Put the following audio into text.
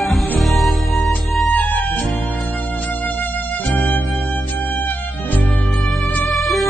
(no speech)